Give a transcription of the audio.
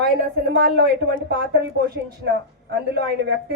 ఆయన సినిమాల్లో ఎటువంటి పాత్రలు పోషించినా అందులో ఆయన వ్యక్తి.